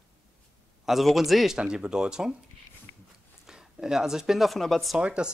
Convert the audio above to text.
Also worin sehe ich dann die Bedeutung? Ja, also ich bin davon überzeugt, dass